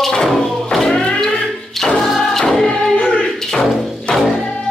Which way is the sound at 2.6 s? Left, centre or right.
Centre.